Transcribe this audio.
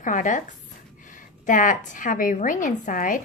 Products that have a ring inside.